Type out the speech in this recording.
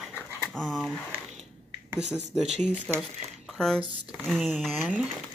This is the cheese stuffed crust and